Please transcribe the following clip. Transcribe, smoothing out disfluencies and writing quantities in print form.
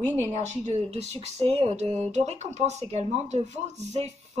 Oui, une énergie de succès, de récompense également de vos efforts.